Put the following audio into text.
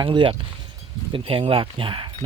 างเลือก เป็นแผงรากหญ้า